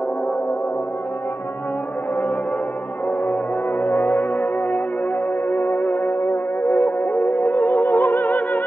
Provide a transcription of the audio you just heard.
(no speech)